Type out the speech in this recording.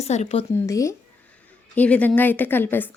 సరిపోతుంది. ఈ విధంగా అయితే